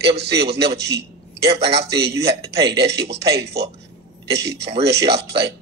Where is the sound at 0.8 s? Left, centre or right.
Right.